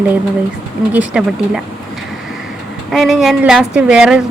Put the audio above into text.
Guys, എനിക്ക് ഇഷ്ടപ്പെട്ടില്ല. അങ്ങനെ ഞാൻ ലാസ്റ്റ് വേറെ.